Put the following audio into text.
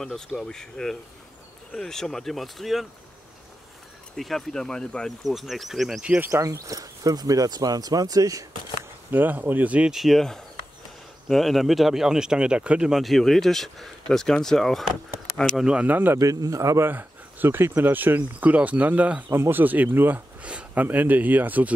Man das, glaube ich, schon mal demonstrieren. Ich habe wieder meine beiden großen Experimentierstangen, 5,22 Meter. Ne? Und ihr seht hier, ne, in der Mitte habe ich auch eine Stange, da könnte man theoretisch das Ganze auch einfach nur aneinander binden, aber so kriegt man das schön gut auseinander. Man muss es eben nur am Ende hier sozusagen.